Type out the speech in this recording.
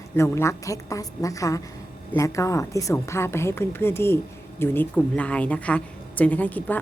หลงรักแคคตัสนะคะ แล้วก็ที่ส่งภาพไปให้เพื่อนๆที่อยู่ในกลุ่มไลน์นะคะ จนกระทั่งคิดว่า